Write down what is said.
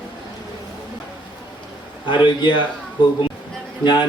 ആരോഗ്യ വകുപ്പും ഞാൻ.